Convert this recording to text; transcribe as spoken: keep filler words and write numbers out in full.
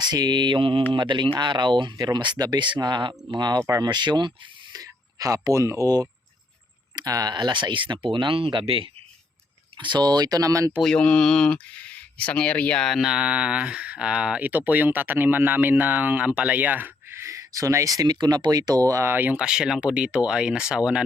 Kasi yung madaling araw, pero mas the best nga mga farmers yung hapon o uh, alas sais na po ng gabi. So ito naman po yung isang area na uh, ito po yung tataniman namin ng ampalaya. So na-estimate ko na po ito, uh, yung kasya lang po dito ay nasa one.